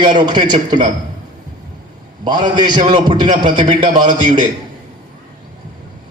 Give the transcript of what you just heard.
గారు ఒకటే చెప్తున్నారు, భారతదేశంలో పుట్టిన ప్రతి బిడ్డ భారతీయుడే.